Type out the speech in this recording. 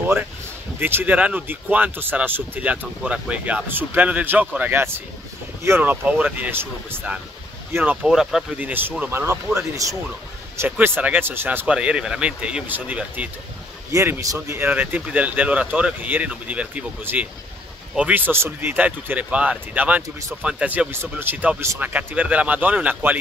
Decideranno di quanto sarà assottigliato ancora quel gap. Sul piano del gioco, ragazzi, io non ho paura di nessuno quest'anno. Io non ho paura proprio di nessuno, ma non ho paura di nessuno. Cioè questa, ragazzi, non è una squadra, ieri veramente io mi sono divertito. Ieri era dai tempi dell'oratorio che ieri non mi divertivo così. Ho visto solidità in tutti i reparti, davanti ho visto fantasia, ho visto velocità, ho visto una cattiveria della Madonna e una qualità.